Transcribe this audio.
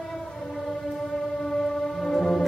(no speech)